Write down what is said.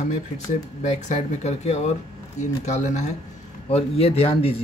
हमें फिर से बैक साइड में करके और ये निकाल लेना है। और ये ध्यान दीजिए।